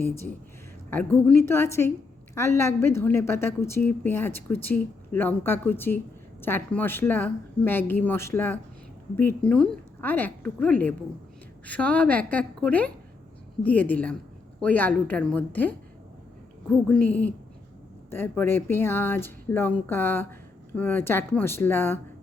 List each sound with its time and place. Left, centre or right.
0.9 s a woman's voice: centre